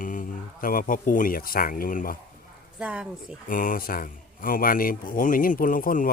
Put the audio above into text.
แต่ว่าพ่อปู่นี่อยากสร้างอยู่แมันบ่ สร้างสิ อ๋อสร้างเอาบ้านนี้ผมได้ยินผู้ลางคน